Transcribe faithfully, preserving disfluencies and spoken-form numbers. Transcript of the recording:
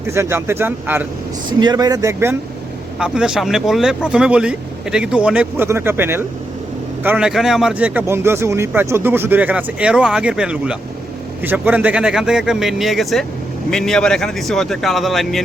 চান, জানতে চান আর সিনিয়র ভাইরা দেখবেন আপনাদের সামনে পড়লে। প্রথমে বলি, এটা কিন্তু অনেক পুরাতন একটা প্যানেল, কারণ এখানে আমার যে একটা বন্ধু আছে উনি প্রায় চোদ্দো বছর ধরে এখানে আছে। এরও আগের প্যানেলগুলা হিসাব করেন, দেখেন এখান থেকে একটা মেন নিয়ে গেছে, মেন নিয়ে আবার এখানে দিছে, হয়তো একটা আলাদা লাইন নিয়ে।